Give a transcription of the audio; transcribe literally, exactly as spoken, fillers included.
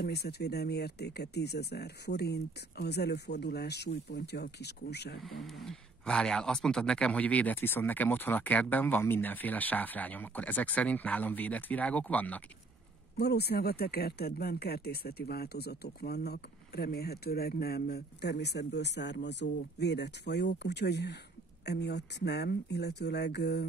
Természetvédelmi értéke tízezer forint, az előfordulás súlypontja a Kiskunságban van. Várjál, azt mondtad nekem, hogy védett, viszont nekem otthon a kertben van mindenféle sáfrányom, akkor ezek szerint nálam védett virágok vannak? Valószínűleg a te kertedben kertészeti változatok vannak, remélhetőleg nem természetből származó védett fajok, úgyhogy emiatt nem, illetőleg.